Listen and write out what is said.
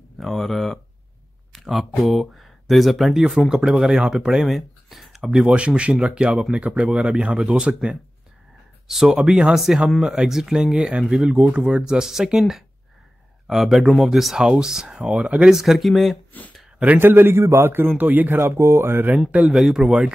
और आपको there is a plenty of room, कपड़े वगैरह यहाँ पे पड़े हुए हैं, अपनी वॉशिंग मशीन रख के आप अपने कपड़े वगैरह भी यहाँ पे धो सकते हैं। सो अभी यहाँ से हम एग्जिट लेंगे and we will go towards the second bedroom of this house। और अगर इस घर की मैं रेंटल वैल्यू की भी बात करूँ तो ये घर आपको rental value provide.